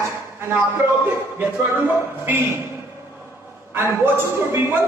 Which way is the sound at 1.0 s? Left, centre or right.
Right.